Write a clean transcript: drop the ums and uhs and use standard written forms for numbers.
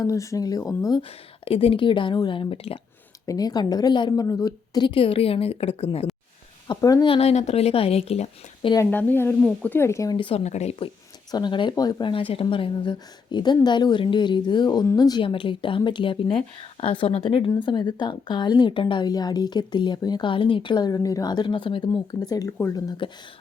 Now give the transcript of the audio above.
എന്ന് വെച്ചിട്ടുണ്ടെങ്കിൽ ഒന്ന് ഇതെനിക്ക് ഇടാനോ ഊരാനും പറ്റില്ല. പിന്നെ കണ്ടവരെല്ലാവരും പറഞ്ഞു ഇത് ഒത്തിരി കയറിയാണ് കിടക്കുന്നത്. അപ്പോഴൊന്നും ഞാൻ അതിനത്ര വലിയ കാര്യമാക്കിയില്ല. പിന്നെ രണ്ടാമത് ഞാനൊരു മൂക്കുത്തി മേടിക്കാൻ വേണ്ടി സ്വർണ്ണക്കടയിൽ പോയി. സ്വർണ്ണക്കടയിൽ പോയപ്പോഴാണ് ആ ചേട്ടൻ പറയുന്നത് ഇതെന്തായാലും ഊരേണ്ടി വരും, ഇത് ഒന്നും ചെയ്യാൻ പറ്റില്ല, ഇടാൻ പറ്റില്ല. പിന്നെ സ്വർണ്ണത്തിന്റെ ഇടുന്ന സമയത്ത് കാല് നീട്ടണ്ടാവില്ല, അടിയിലേക്ക് എത്തില്ല, അപ്പോൾ പിന്നെ കാല് നീട്ടുള്ളത് ഇടേണ്ടി വരും, അതിടുന്ന സമയത്ത് മൂക്കിന്റെ സൈഡിൽ കൊള്ളുന്നൊക്കെ.